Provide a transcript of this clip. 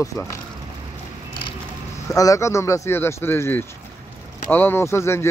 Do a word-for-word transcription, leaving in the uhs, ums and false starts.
Dostlar. Əlaqə nömrəsi yerləşdirəcəyik. Alan olsa zəng.